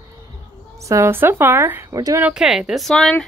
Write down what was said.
So far, we're doing okay. This one